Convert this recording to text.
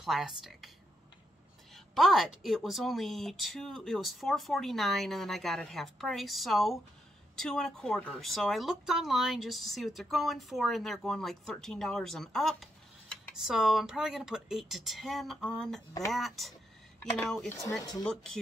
Plastic. But it was only it was $4.49, and then I got it half price, so 2 1/4. So I looked online just to see what they're going for, and they're going like $13 and up. So I'm probably going to put 8 to 10 on that. You know, it's meant to look cute.